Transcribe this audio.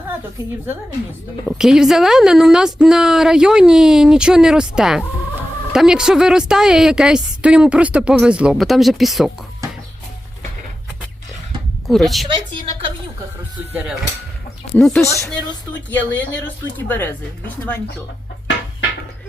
Багато, Київ зелене місто. Київ зелене, ну в нас на районі нічого не росте. Там, якщо виростає якесь, то йому просто повезло, бо там же пісок. Курочка. В Швеції на камінюках ростуть дерева. Ну то ж Сосни ростуть, ялини ростуть і берези. Більш нема нічого.